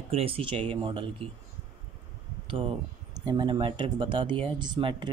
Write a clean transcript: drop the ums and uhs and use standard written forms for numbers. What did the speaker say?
Accuracy चाहिए model की। तो ये मैंने मैट्रिक बता दिया है, जिस मैट्रिक।